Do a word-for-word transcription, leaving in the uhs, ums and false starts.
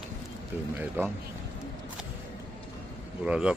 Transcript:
Bir meydan. Burada.